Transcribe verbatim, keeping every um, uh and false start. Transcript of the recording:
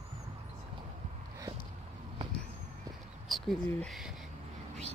Parce que... Oui.